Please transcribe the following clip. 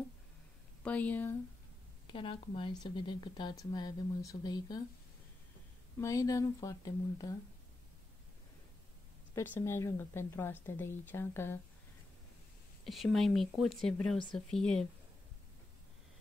Păi, chiar acum hai să vedem câtă ață mai avem în suveică. Mai e, dar nu foarte multă. Sper să-mi ajungă pentru astea de aici, că și mai micuțe vreau să fie.